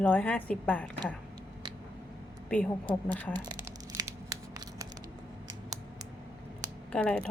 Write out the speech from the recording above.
150 บาทค่ะ ปี 66 นะคะ กระไหล